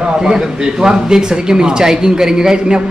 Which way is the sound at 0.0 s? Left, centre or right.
Centre.